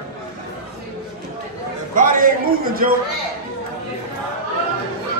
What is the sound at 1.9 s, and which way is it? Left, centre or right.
A man's voice, right.